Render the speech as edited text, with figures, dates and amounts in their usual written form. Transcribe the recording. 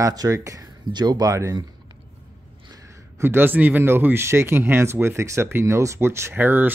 Patrick Joe Biden, who doesn't even know who he's shaking hands with, except he knows which terror